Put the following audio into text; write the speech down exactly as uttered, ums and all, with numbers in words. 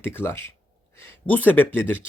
Kılar. Bu sebepledir.